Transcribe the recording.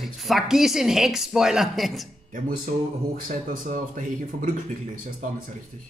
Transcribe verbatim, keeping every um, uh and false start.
Vergiss den Heckspoiler nicht! Der muss so hoch sein, dass er auf der Höhe vom Rückspiegel ist. Erst dann ist er richtig.